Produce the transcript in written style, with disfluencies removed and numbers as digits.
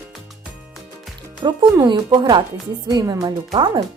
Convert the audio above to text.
Пропоную пограти зі своїми малюками.